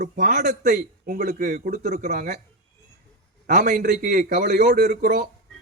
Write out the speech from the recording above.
பாடத்தை உங்களுக்கு கொடுத்திருக்கிறாங்க. நாம இன்றைக்கு கவலையோடு இருக்கிறோம்.